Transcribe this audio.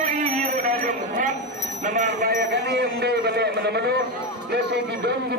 I ruh da jong khmat, namar ba ïa kane ym dei ba leh mano mano, lehse ki don ki